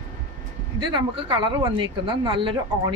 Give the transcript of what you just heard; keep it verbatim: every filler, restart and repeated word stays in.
ഇത് നമുക്ക് കളർ വന്നേക്കുന്ന നല്ലൊരു ഓണി.